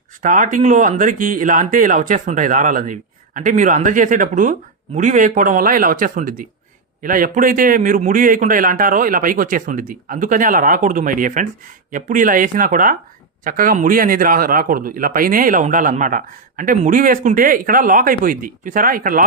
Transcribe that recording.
స్టార్టింగ్లో అందరికీ ఇలా అంతే ఇలా వచ్చేస్తుంటాయి దారాలు అనేవి. అంటే మీరు అందజేసేటప్పుడు ముడి వేయకపోవడం వల్ల ఇలా వచ్చేస్తుంటుంది. ఇలా ఎప్పుడైతే మీరు ముడి వేయకుండా ఇలా అంటారో ఇలా పైకి వచ్చేస్తుంటుంది. అందుకని అలా రాకూడదు my dear friends. ఎప్పుడు ఇలా వేసినా కూడా చక్కగా ముడి అనేది రాకూడదు. ఇలా పైనే ఇలా ఉండాలన్నమాట. అంటే ముడి వేసుకుంటే ఇక్కడ లాక్ అయిపోయింది చూసారా, ఇక్కడ లాక్.